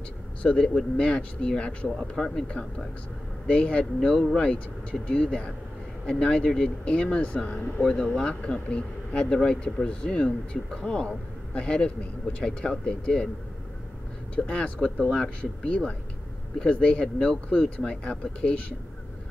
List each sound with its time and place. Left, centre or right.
0.4 s speech: centre
1.9 s speech: centre
2.2 s speech: centre
7.8 s speech: centre
14.3 s speech: left